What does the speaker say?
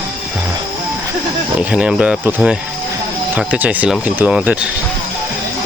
এখানে আমরা প্রথমে থাকতে চাইছিলাম, কিন্তু আমাদের